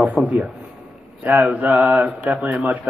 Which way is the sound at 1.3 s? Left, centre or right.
Centre.